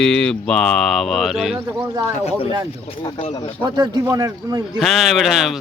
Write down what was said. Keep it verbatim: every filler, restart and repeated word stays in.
বাবা রে। কত জীবনের তুমি। হ্যাঁ বেটা, হ্যাঁ।